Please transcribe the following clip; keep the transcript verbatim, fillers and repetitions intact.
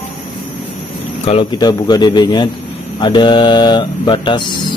Kalau kita buka D B-nya, ada batas.